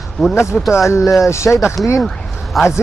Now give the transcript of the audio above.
والناس بتوع الشاي داخلين عايزين.